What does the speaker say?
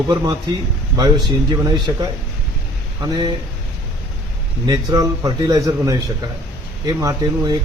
ગોબરમાંથી bio CNG બનાવી શકાય અને નેચરલ ફર્ટિલાઇઝર બનાવી શકાય, એ માટેનું એક.